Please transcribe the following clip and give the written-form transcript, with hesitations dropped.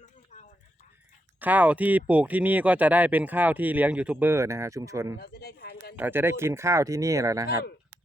ข้าวที่ปลูกที่นี่ก็จะได้เป็นข้าวที่เลี้ยงยูทูบเบอร์นะฮะชุมชน เราจะได้ทานกัน เราจะได้กินข้าวที่นี่แล้วนะครับ